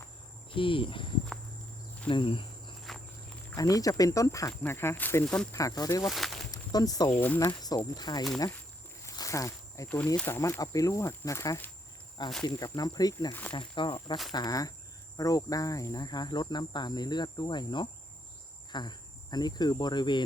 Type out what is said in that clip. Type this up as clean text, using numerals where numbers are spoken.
ที่ หนึ่ง อันนี้จะเป็นต้นผักนะคะ เป็นต้นผักเราเรียกว่า ต้นโสมนะโสมไทยนะ ค่ะไอตัวนี้สามารถเอาไปลวกนะคะ กินกับน้ำพริกนะคะก็รักษา โรคได้นะคะ ลดน้ำตาลในเลือดด้วยเนาะ ค่ะ อันนี้คือบริเวณ